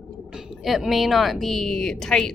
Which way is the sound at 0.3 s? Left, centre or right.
Centre.